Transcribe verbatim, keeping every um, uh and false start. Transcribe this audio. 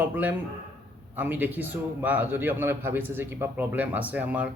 Problem আমি দেখিছোঁ বা যদি আপোনালোকে ভাবিছে যে কিবা প্ৰব্লেম আছে আমাৰ।